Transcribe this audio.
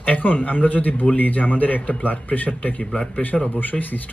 এখন আমরা যদি বলি যে আমাদের একটা ব্লাড প্রেশারটা কি, ব্লাড প্রেশার অবশ্যই।